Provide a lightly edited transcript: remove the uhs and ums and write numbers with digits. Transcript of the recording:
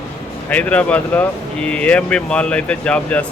హైదరాబాద్లో ఈ ఏఎంబి మాల్లో అయితే జాబ్ చేస్తాను.